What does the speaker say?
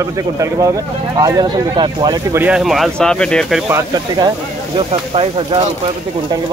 प्रति क्विंटल के भाव में आज लहसुन बिका है। क्वालिटी बढ़िया है, माल साफ है, ढेर करीब 5 कट्टे का है, जो 27,000 रुपये प्रति क्विंटल के।